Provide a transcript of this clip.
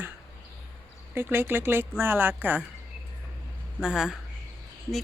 เล็กๆเล็กๆน่ารักค่ะ นะคะ นี่